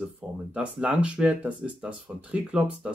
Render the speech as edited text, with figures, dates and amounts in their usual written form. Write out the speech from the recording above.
Formen. Das Langschwert, das ist das von Triklops, das